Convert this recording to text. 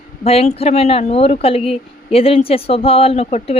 భయంకరమైన నోరు కలిగి ఎదిరించే స్వభావాలను కొట్టివే.